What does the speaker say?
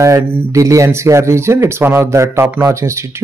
Delhi NCR region. It's one of the top-notch institutes.